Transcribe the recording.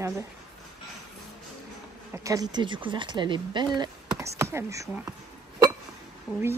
Regardez. La qualité du couvercle, elle est belle. Est-ce qu'il y a le choix? Oui.